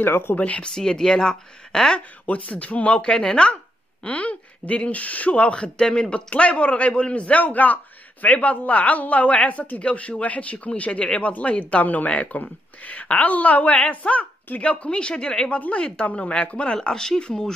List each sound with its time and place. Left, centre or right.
0.0 s speech: left
0.4 s speech: left
0.7 s speech: centre
2.2 s speech: left
4.0 s speech: left
16.7 s speech: centre